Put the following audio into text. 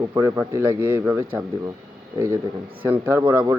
উপরে পাটটি লাগিয়ে এইভাবে চাপ দিব। এই যে দেখেন, সেন্টার বরাবর।